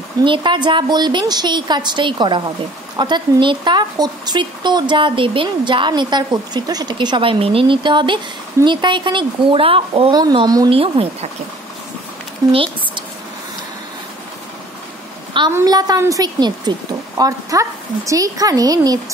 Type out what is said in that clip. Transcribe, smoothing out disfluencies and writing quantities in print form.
নেতা যা বলবেন সেই কাজটাই করা হবে, অর্থাৎ নেতা কর্তৃত্ব যা দেবেন, যা নেতার কর্তৃত্ব সেটাকে সবাই মেনে নিতে হবে। নেতা এখানে গোঁড়া অনমনীয় হয়ে থাকে। নেক্সট, আমলাতান্ত্রিক নেতৃত্ব, অর্থাৎ যেখানে